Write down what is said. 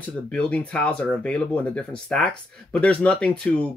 To the building tiles that are available in the different stacks, but there's nothing to